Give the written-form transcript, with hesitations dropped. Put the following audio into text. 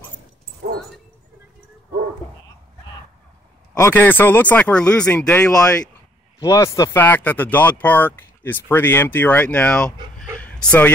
Okay, so it looks like we're losing daylight, plus the fact that the dog park is pretty empty right now. So.